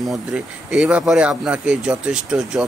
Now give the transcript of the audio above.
মধ্যে। এই ব্যাপারে আপনাকে যথেষ্ট।